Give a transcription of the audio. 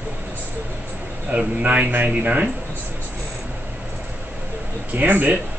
Out of 999. Gambit.